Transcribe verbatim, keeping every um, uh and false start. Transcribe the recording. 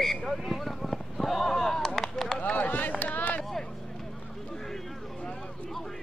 Nice.